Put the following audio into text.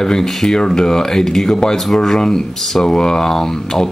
Having here the 8 gigabytes version, so.